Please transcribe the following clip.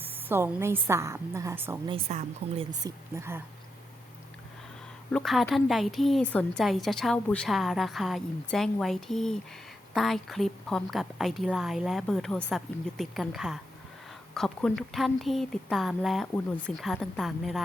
2 ใน 3 นะคะ2 ใน 3 ของเหรียญ10นะคะ ลูกค้าท่านใดที่สนใจจะเช่าบูชาราคาอิ่มแจ้งไว้ที่ใต้คลิปพร้อมกับ ID Line และเบอร์โทรศัพท์อิ่มอยู่ติดกันค่ะ ขอบคุณทุกท่านที่ติดตามและอุดหนุนสินค้าต่างๆในร้าน